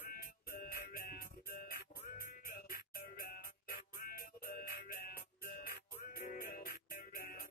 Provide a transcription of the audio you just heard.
(no speech)